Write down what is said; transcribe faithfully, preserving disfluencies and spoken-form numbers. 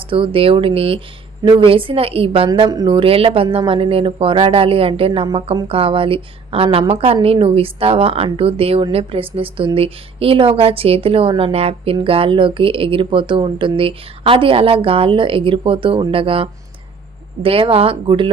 దేవుడిని, నువ్వు వేసిన ఈ బంధం నూరేళ్ల బంధం అని నేను పోరాడాలి అంటే నమ్మకం కావాలి, ఆ నమ్మకాన్ని నువ్వు ఇస్తావా అంటూ దేవుణ్ణి ప్రశ్నిస్తుంది. ఈలోగా చేతిలో ఉన్న నాప్కిన్ గాల్లోకి ఎగిరిపోతూ ఉంటుంది. అది అలా గాల్లో ఎగిరిపోతూ ఉండగా దేవ గుడిలో.